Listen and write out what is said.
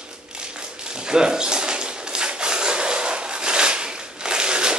Like this.